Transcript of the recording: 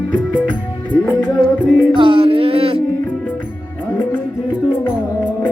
চিরদিনই আমি যে তোমার।